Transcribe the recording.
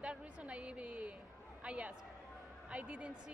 That reason I ask. I didn't see.